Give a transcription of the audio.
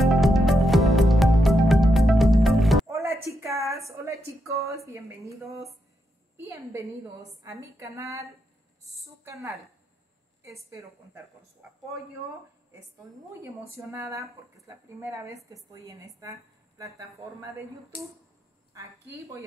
Hola chicas, hola chicos, bienvenidos, bienvenidos a mi canal, su canal. Espero contar con su apoyo. Estoy muy emocionada porque es la primera vez que estoy en esta plataforma de YouTube. Aquí voy